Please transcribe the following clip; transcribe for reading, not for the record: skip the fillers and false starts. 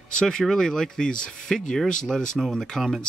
So if you really like these figures, let us know in the comments